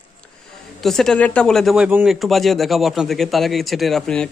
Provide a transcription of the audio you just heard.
তো সেটের রেটটা বলে দেবো এবং একটু বাজিয়ে দেখাবো আপনাদেরকে। তার আগে সেটের আপনি